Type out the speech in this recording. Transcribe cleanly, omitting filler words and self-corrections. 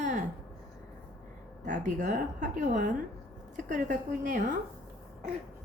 나비가 화려한 색깔을 갖고 있네요.